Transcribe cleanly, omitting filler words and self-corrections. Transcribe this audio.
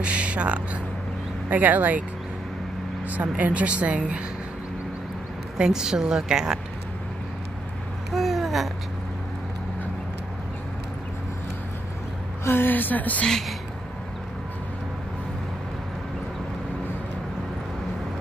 Shop. I got like some interesting things to look at. Look at that. What does that say?